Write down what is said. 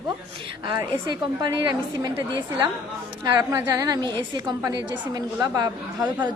আর SA কোম্পানির আমি সিমেন্টটা দিয়েছিলাম। আর আপনারা জানেন আমি এসএ কোম্পানির যে সিমেন্টগুলো বা ভালো ভালো।